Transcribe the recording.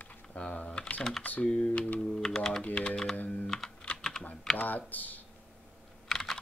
Attempt to log in my bot.